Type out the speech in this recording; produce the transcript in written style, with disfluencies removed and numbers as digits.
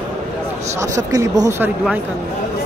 आप सबके लिए बहुत सारी दुआएं करनी है।